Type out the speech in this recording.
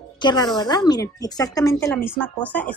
Qué raro, ¿verdad? Miren, exactamente la misma cosa.